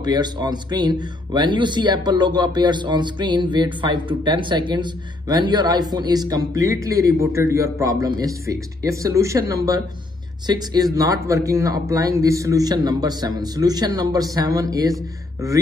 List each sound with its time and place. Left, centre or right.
0.0 s a man's voice: centre